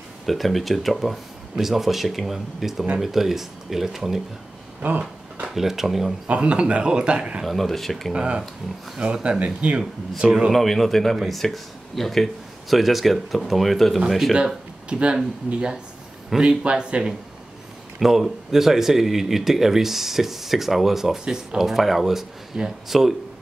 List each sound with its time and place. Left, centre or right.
0.3 s speech: centre
4.8 s a sound: right
5.5 s speech: centre
6.2 s speech: right
7.4 s speech: centre
8.1 s speech: centre
10.5 s speech: centre
14.3 s speech: centre
16.3 s speech: centre
17.9 s speech: centre
21.2 s speech: centre
21.5 s speech: centre